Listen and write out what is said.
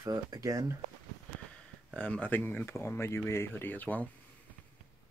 Again. I think I'm going to put on my UEA hoodie as well.